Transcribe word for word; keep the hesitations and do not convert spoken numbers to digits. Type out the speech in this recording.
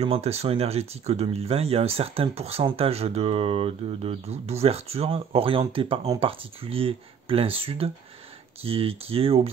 Réglementation énergétique deux mille vingt, il y a un certain pourcentage de, de, de, d'ouverture orientée par, en particulier plein sud qui, qui est obligatoire.